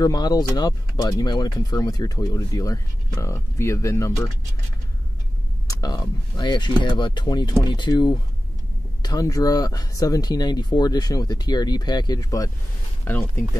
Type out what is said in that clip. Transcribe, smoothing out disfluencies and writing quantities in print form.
Models and up, but you might want to confirm with your Toyota dealer via VIN number. I actually have a 2022 Tundra 1794 edition with a TRD package, but I don't think